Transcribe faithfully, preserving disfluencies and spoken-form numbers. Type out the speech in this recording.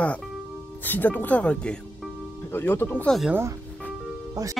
진짜 똥 싸러 갈게. 여, 여기다 똥 싸도 되나? 아, 씨.